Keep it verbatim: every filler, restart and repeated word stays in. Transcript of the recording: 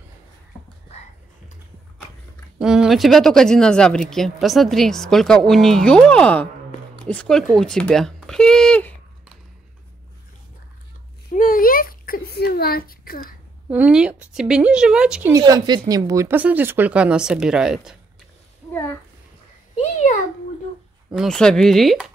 У тебя только динозаврики. Посмотри, сколько у нее и сколько у тебя. Пи. Ну, есть жвачка? Нет, тебе ни жвачки, ни конфет не будет. Посмотри, сколько она собирает. Да. И я буду. Ну, собери.